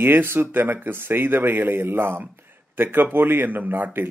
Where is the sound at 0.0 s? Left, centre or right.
Right.